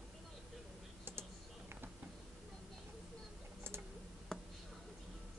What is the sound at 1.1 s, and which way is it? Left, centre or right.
Typing, right.